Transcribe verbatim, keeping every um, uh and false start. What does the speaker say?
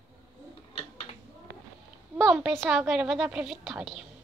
Bom, pessoal, agora eu vou dar pra Vitória.